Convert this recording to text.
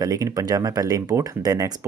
लेकिन पंजाब में पहले import then export.